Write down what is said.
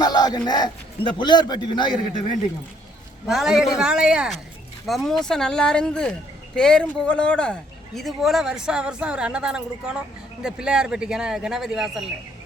நல்லாகன்னு இந்த பிள்ளையார்பட்டி விநாயகர்கிட்ட வேண்டிங்க. வாழையடி வாழையா வம்மூசம் நல்லா இருந்து பேரும் புகழோட இது போல் வருஷா வருஷம் அவர் அன்னதானம் கொடுக்கணும் இந்த பிள்ளையார்பட்டி கணபதி வாசலில்.